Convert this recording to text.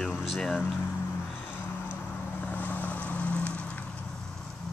Zooms in.